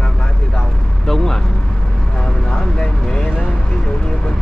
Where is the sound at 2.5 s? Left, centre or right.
Centre.